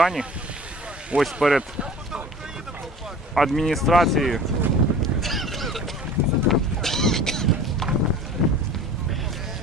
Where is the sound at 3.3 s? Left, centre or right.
Centre.